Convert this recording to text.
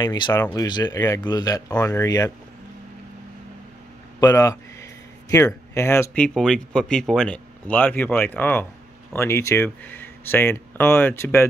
Me so I don't lose it. I gotta glue that on there yet. But here, it has people where you can put people in it. A lot of people are like, oh, on YouTube, saying, oh, too bad.